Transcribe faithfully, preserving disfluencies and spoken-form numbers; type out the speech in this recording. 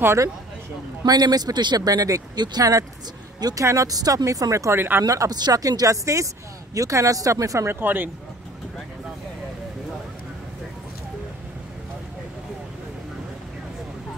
Pardon? My name is Patricia Benedict. You cannot, you cannot stop me from recording. I'm not obstructing justice. You cannot stop me from recording.